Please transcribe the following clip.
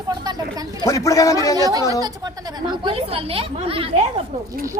మరి ఇప్పటికైనా మీరు ఏం చేస్తున్నారు? కొడుతున్నారు పోలీసు వాళ్ళని. లేదు అప్పుడు.